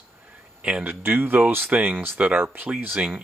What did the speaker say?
and do those things that are pleasing